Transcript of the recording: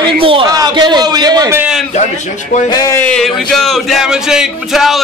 Get in more. Get in, Rob, come over here, my man. Damage Inc. Hey, here we go. Damage Inc. Metallica.